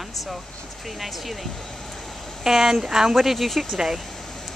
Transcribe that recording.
So it's a pretty nice feeling. And what did you shoot today?